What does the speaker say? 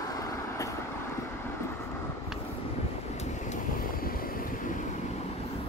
(no speech)